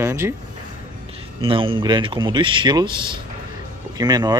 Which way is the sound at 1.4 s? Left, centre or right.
Centre.